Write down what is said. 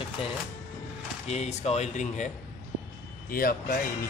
सकते हैं ये इसका ऑयल रिंग है, ये आपका ये।